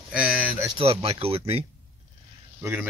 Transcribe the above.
And I still have Michael with me. We're going to